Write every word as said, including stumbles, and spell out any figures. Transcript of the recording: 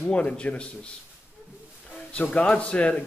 one in Genesis. So God said